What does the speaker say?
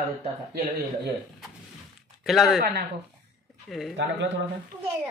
देता था। ये लो, ये लो, ये लो। खिला दे। कान्हा को। कान्हा खिला थोड़ा सा।